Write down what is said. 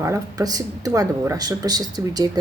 ಭಾಳ ಪ್ರಸಿದ್ಧವಾದವು, ರಾಷ್ಟ್ರ ಪ್ರಶಸ್ತಿ ವಿಜೇತ.